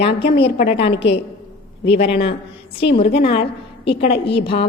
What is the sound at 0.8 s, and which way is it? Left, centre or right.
Speech, left.